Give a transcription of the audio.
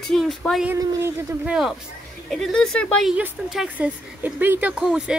Teams by eliminated the playoffs. And the loser by the Houston Texans, it beat the Colts.